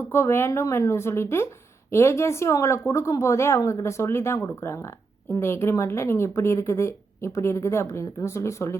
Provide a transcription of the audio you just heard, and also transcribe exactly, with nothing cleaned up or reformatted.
கொடுக்க வேண்டும் என்று சொல்லிட்டு ஏஜென்சி உங்களை கொடுக்கும் போதே அவங்கக்கிட்ட சொல்லி தான் கொடுக்குறாங்க. இந்த எக்ரிமெண்ட்டில் நீங்கள் இப்படி இருக்குது, இப்படி இருக்குது, அப்படி இருக்குன்னு சொல்லி சொல்லி.